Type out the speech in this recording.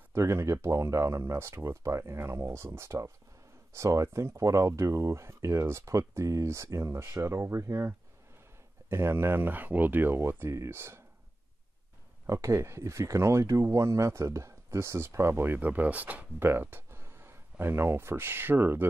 They're going to get blown down and messed with by animals and stuff. So I think what I'll do is put these in the shed over here, and then we'll deal with these. Okay, if you can only do one method, this is probably the best bet. I know for sure.